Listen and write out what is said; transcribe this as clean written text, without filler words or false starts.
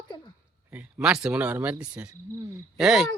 মারছে মনে হয়, মার দিচ্ছে। এই।